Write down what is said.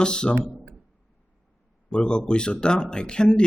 있었어. 뭘 갖고 있었다? 캔디.